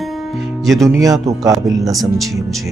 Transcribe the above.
ये दुनिया तो काबिल न समझी मुझे।